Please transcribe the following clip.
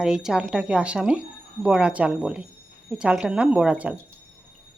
আর এই চালটাকে আসামে বড়া চাল বলে। এই চালটার নাম বড়া চাল।